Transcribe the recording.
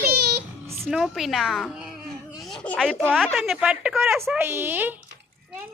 స్నూపీనా? అది పోతుంది, పట్టుకోరా సాయి.